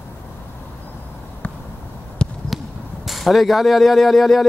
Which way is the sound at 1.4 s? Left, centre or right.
Centre.